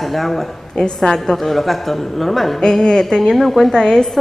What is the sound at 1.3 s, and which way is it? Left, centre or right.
A woman's voice, centre.